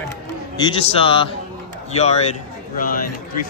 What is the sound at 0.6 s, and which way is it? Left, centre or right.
Speech, centre.